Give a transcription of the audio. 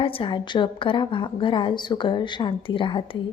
जप करावा, घरात सुख शांती राहते.